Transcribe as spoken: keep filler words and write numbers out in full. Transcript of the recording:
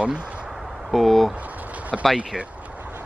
Or a bake it.